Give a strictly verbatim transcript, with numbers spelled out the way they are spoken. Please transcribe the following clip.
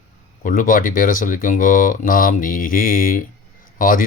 கொள்ளுப்பாட்டி பேரை சொல்லிக்கோங்கோ. நாம் நீஹி. ஆதி.